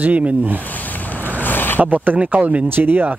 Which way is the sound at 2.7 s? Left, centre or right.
Right.